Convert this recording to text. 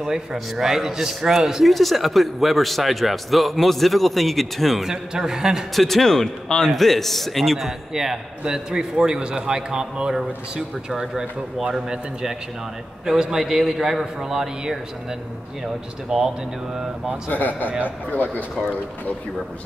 Away from you, right? It just grows. You just said I put Weber side drafts, the most difficult thing you could tune. To run. To tune on this, and you put, yeah, the 340 was a high comp motor with the supercharger. I put water meth injection on it. It was my daily driver for a lot of years, and then, you know, it just evolved into a monster. Yeah. I feel like this car low-key represents